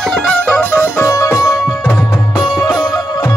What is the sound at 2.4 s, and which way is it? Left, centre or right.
Music, left.